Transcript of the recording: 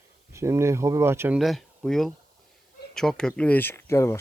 Şimdi hobi bahçemde bu yıl çok köklü değişiklikler var.